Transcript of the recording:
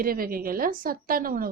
கீரை வகைகளை சத்தான உணவு.